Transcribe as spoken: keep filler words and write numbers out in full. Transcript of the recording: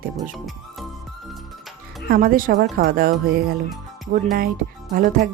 বসবো। আমাদের সবার খাওয়া দাওয়া হয়ে গেল। গুড নাইট, ভালো থাকবে।